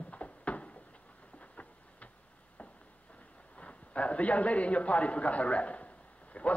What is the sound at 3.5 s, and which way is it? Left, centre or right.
A man's voice, left.